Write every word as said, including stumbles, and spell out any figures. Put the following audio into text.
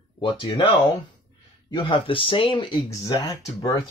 What do you know? You have the same exact birth.